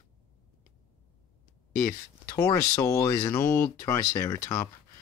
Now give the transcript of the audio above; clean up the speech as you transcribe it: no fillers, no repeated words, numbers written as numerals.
If Torosaur is an old Triceratop,